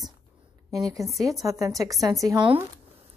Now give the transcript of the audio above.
And you can see it's authentic Scentsy Home.